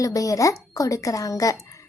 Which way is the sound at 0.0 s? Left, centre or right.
Left.